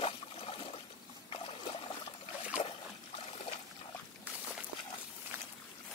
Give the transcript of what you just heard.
(no speech)